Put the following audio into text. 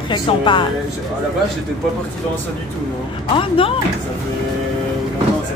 Avec ton père. À la base, j'étais pas parti dans ça du tout, non. Ah non! Ça fait maintenant, ça